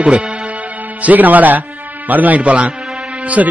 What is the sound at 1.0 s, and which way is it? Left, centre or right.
Speech, right.